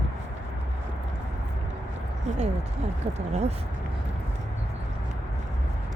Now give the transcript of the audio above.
Evet, arka taraf.